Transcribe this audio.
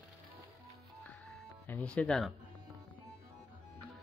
何してたの？